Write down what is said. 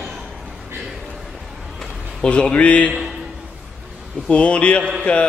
Aujourd'hui, nous pouvons dire que